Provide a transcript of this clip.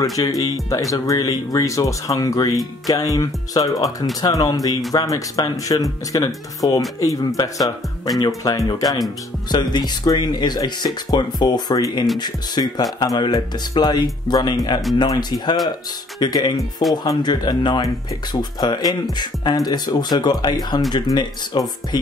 Of Duty, that is a really resource hungry game, so I can turn on the RAM expansion. It's going to perform even better when you're playing your games. So the screen is a 6.43 inch Super AMOLED display running at 90 Hz. You're getting 409 pixels per inch, and it's also got 800 nits of peak